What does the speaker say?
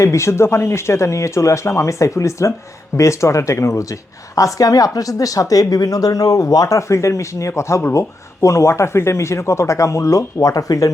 বিশুদ্ধ পানি নিশ্চয়তা নিয়ে চলে আসলাম। আমি Saiful Islam, best water technology. আজকে আমি আপনাদের সাথে বিভিন্ন ধরনের water filter machine নিয়ে কথা বলবো। কোন ওয়াটার ফিল্টার মেশিনের কত টাকা মূল্য, ওয়াটার ফিল্টার।